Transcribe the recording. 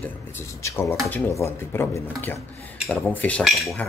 Mas a gente coloca de novo, ó, não tem problema aqui, ó. Agora vamos fechar com a borracha.